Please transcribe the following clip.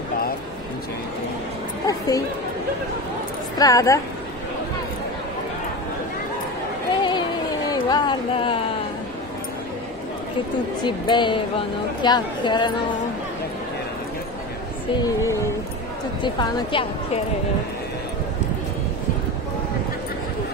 Bar in centro. Eh sì, strada. Ehi, guarda che tutti bevono, chiacchierano. Sì, tutti fanno chiacchiere.